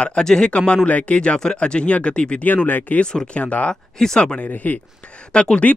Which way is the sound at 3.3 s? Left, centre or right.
Left.